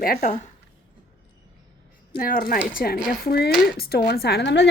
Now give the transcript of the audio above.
കേട്ടോ. ഞാൻ ഒരെണ്ണം അഴിച്ച് കാണിക്കാം. ഫുൾ സ്റ്റോൺസ് ആണ്. നമ്മൾ.